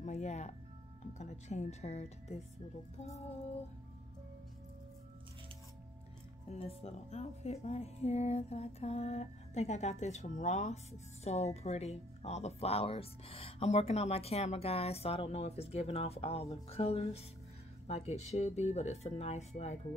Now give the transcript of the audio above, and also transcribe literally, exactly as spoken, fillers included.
My yap. I'm gonna change her to this little bow and this little outfit right here that I got. I think I got this from Ross. It's so pretty, all the flowers. I'm working on my camera, guys, so I don't know if it's giving off all the colors like it should be, but it's a nice like